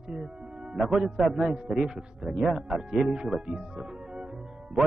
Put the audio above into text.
Находится одна из старейших в стране артелей живописцев.